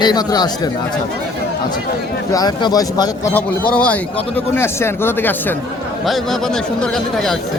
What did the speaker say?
এইমাত্র আসলেন। আচ্ছা আচ্ছা, তো আরেকটা বয়স বাজার কথা বলি। বড় ভাই, কতটুকু নিয়ে আসছেন, কোথা থেকে আসছেন? ভাই, মানে সুন্দরকান্দি থেকে আসছে।